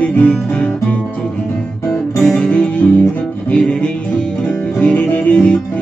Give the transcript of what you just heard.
(no speech)